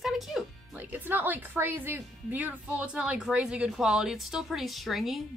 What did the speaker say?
Kind of cute. Like, it's not like crazy beautiful, it's not like crazy good quality, it's still pretty stringy,